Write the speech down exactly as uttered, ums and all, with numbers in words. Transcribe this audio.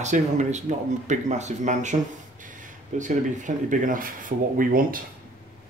Massive. I mean, it's not a big, massive mansion, but it's gonna be plenty big enough for what we want.